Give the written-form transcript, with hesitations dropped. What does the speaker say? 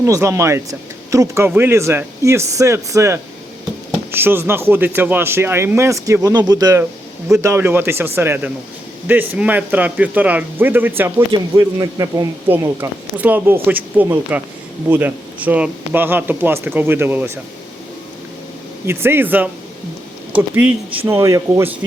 Ну, зламається. Трубка вилізе, і все це, що знаходиться в вашій AMS, воно буде видавлюватися всередину. Десь метра півтора видавиться, а потім виникне помилка. Ну, слава Богу, хоч помилка буде, що багато пластику видавилося. І це із-за копійчного якогось.